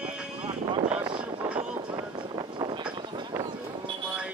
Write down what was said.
বাসবো ভালো। তোমায়।